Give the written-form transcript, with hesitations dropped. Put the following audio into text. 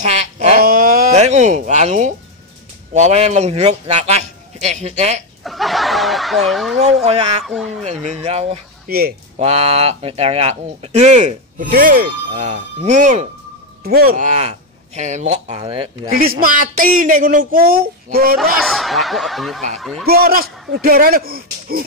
Oh. Lha iku anu wonge menghirup napas sithik-sithik. Kok kaya aku nek. Piye? Wah, aku gede. Gede. Ah, dhuwur. Dhuwur. Ah, semok arek. Gelis mati nek ngono ku. Boros. Aku gelis mati. Boros udarane.